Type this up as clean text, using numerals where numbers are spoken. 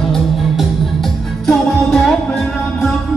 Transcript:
Cho bao tố về làm giấc.